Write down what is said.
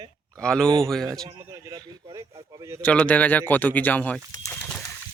কালো হয়ে আছে। চলো দেখা যাক কত কি জাম হয়।